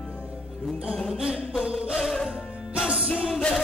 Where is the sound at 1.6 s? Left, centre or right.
Right.